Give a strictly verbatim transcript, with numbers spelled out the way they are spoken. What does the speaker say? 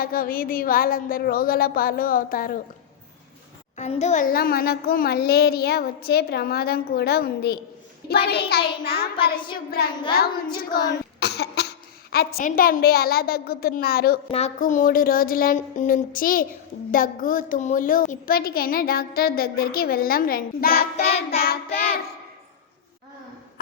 వీధి వాళ్ళందరూ రోగాల పాలు అవుతారు. అందువల్ల మనకు మలేరియా వచ్చే ప్రమాదం కూడా ఉంది. ఇప్పటికైనా పరిశుభ్రంగా ఉంచుకోండి. ఏంటండి అలా దగ్గుతున్నారు? నాకు మూడు రోజుల నుంచి దగ్గు, తుమ్ములు. ఇప్పటికైనా డాక్టర్ దగ్గరికి వెళ్దాం రండి. Doctor, doctor.